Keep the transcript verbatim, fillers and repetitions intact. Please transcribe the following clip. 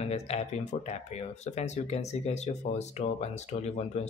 And guys, app info, tap here. So friends, you can see guys your first stop uninstall you want to